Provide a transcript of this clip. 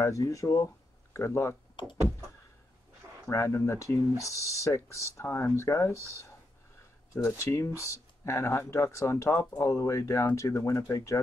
As usual, good luck. Random the teams 6 times, guys. To the teams, Anaheim Ducks on top, all the way down to the Winnipeg Jets.